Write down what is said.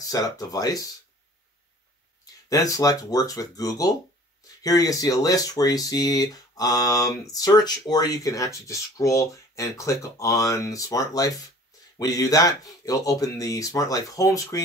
Set up device. Then select Works with Google. Here you can see a list where you see search, or you can actually just scroll and click on SmartLife. When you do that, it'll open the SmartLife home screen.